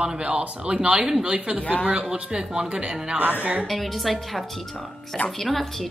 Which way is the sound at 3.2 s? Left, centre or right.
Right.